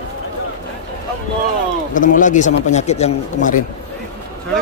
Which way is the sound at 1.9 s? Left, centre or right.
Left.